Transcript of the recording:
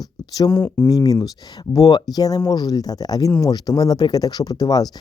В цьому мій мінус. Бо я не можу літати, а він може. Тому, наприклад, якщо проти вас.